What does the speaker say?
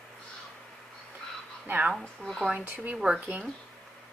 Now we're going to be working.